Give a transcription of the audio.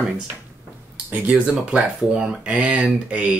It gives them a platform and a